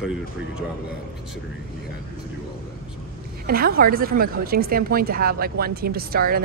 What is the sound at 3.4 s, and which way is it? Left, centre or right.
A woman's voice, right.